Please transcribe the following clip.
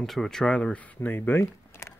Onto a trailer if need be.